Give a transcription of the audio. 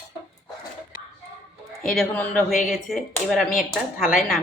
এই দেখুন বন্ধুরা, হয়ে গেছে। এবার আমি একটা থালায় নামিয়ে।